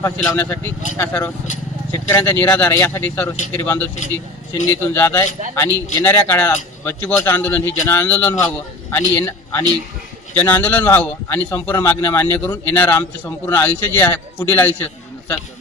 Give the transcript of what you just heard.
फाशी लावण्यासाठी या सर्व शेतकऱ्यांचा निराधार आहे. यासाठी सर्व शेतकरी बांधव शेती शिंदीतून जात आहे आणि येणाऱ्या काळात बच्चूभाऊचं आंदोलन हे जनआंदोलन व्हावं आणि जनआंदोलन व्हावं आणि संपूर्ण मागण्या मान्य करून येणारं आमचं संपूर्ण आयुष्य जे आहे, पुढील आयुष्य.